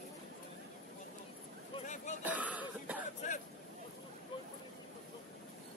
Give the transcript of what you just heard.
Well done.